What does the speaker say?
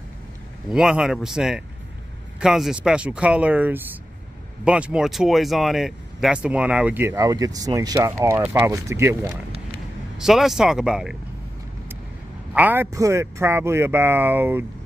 100%. Comes in special colors, bunch more toys on it. That's the one I would get. I would get the Slingshot R if I was to get one. So let's talk about it. I put probably about